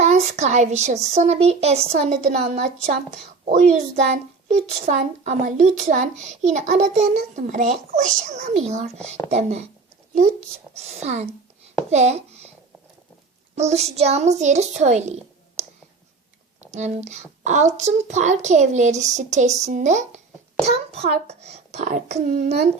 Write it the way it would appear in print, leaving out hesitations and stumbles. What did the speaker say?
Ben Sky Wishes sana bir efsaneden anlatacağım. O yüzden lütfen ama lütfen yine aradığınız numaraya ulaşılamıyor deme. Lütfen. Ve buluşacağımız yeri söyleyeyim. Altın Park Evleri sitesinde tam parkının.